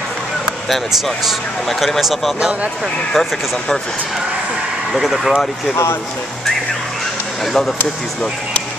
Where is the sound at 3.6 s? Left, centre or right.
Centre.